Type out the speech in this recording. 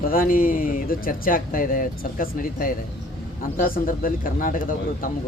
ಪ್ರಧಾನಿ ಇದು ಚರ್ಚೆ ಆಗ್ತಾ ಇದೆ, ಸರ್ಕಸ್ ನಡೀತಾ ಇದೆ. ಅಂಥ ಸಂದರ್ಭದಲ್ಲಿ ಕರ್ನಾಟಕದವರು ತಮ್ಮ.